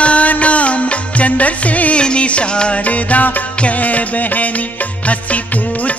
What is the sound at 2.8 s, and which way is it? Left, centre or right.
Music, left.